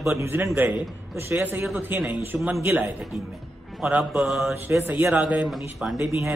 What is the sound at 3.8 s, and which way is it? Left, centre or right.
Speech, centre.